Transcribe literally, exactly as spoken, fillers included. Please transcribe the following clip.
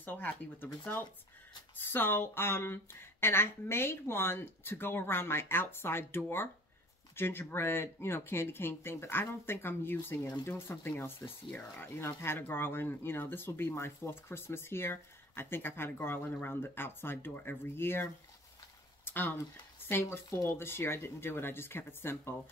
So happy with the results. So, um, and I made one to go around my outside door, gingerbread, you know, candy cane thing, but I don't think I'm using it. I'm doing something else this year. You know, I've had a garland, you know, this will be my fourth Christmas here. I think I've had a garland around the outside door every year. Um, same with fall this year. I didn't do it. I just kept it simple.